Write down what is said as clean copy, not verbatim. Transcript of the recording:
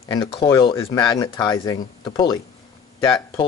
and the coil is magnetizing the pulley. That